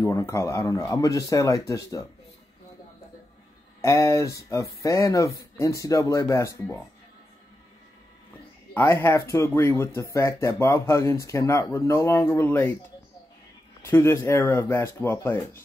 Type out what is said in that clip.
You want to call it. I don't know. I'm going to just say it like this, though. As a fan of NCAA basketball, I have to agree with the fact that Bob Huggins cannot no longer relate to this era of basketball players.